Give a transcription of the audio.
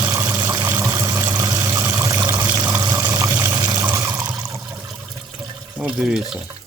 Ну, дивіться.